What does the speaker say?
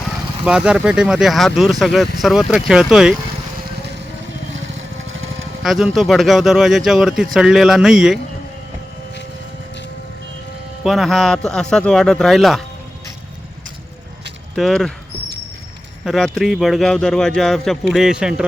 बाजारपेठेमध्ये हा धूर सर्वत्र खेळतोय. अजून तो भडगाव दरवाजाच्या वरती चढलेला नाही आहे, पण हा असाच वाढत राहिला तर रात्री भडगाव दरवाजाच्या पुढे सेंट्रल.